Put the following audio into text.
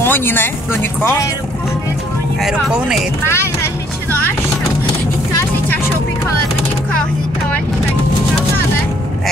Cone, né? Do unicórnio. Era o corneto do unicórnio. Era o corneto. Mas a gente não achou. Então a gente achou o picolé do unicórnio. Então a gente vai provar, né?